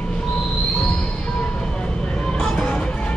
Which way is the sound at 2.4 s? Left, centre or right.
Centre.